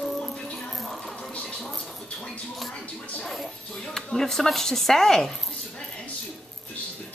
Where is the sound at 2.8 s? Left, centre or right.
Left.